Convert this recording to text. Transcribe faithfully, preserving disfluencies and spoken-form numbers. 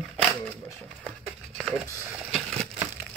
Ano ba siya? Oops.